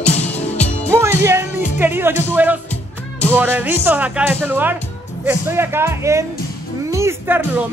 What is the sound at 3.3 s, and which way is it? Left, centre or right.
Speech, centre.